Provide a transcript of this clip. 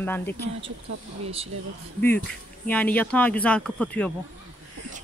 Bendeki. Ha, çok tatlı bir yeşil, evet. Büyük. Yani yatağı güzel kapatıyor bu.